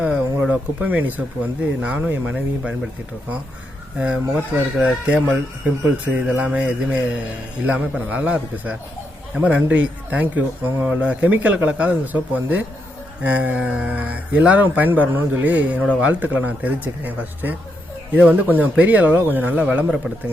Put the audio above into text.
உங்களோட குப்பைமேனி சோப்பு வந்து நானும் என் மனைவியும் பயன்படுத்திகிட்டு இருக்கோம். முகத்தில் இருக்கிற தேமல், பிம்பிள்ஸு இதெல்லாமே எதுவுமே இல்லாமல் இப்போ நல்லா இருக்குது சார். ரொம்ப நன்றி, thank you. உங்களோட கெமிக்கல் கலக்காத இந்த சோப்பு வந்து எல்லாரும் பயன்பெறணும்னு சொல்லி என்னோடய வாழ்த்துக்களை நான் தெரிவிச்சுக்கிறேன். ஃபஸ்ட்டு இதை வந்து கொஞ்சம் பெரிய அளவில் கொஞ்சம் நல்லா விளம்பரப்படுத்துங்க.